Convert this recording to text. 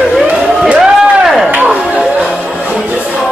Yeah!